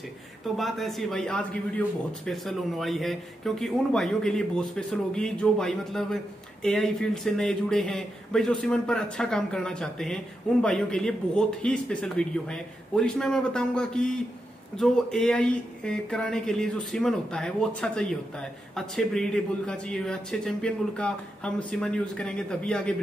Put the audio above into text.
तो बात ऐसी है भाई, आज की वीडियो बहुत स्पेशल होने वाली है, क्योंकि उन भाइयों के लिए बहुत स्पेशल होगी जो भाई मतलब एआई फील्ड से नए जुड़े हैं, भाई जो सीमन पर अच्छा काम करना चाहते हैं, उन भाइयों के लिए बहुत ही स्पेशल वीडियो है। और इसमें मैं बताऊंगा कि जो एआई कराने के लिए जो सीमन होता है वो अच्छा चाहिए होता है, अच्छे ब्रीड बुल का चाहिए, अच्छे चैंपियन बुल का हम सीमन यूज करेंगे तभी आगे।